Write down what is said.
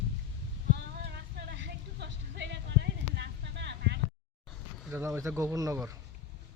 রাস্তাটা একটু কষ্ট করে করাই রাস্তাটা। এটা নাম হচ্ছে গোকুলনগর।